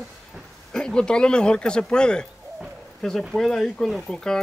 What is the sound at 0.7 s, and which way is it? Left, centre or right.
Speech, centre.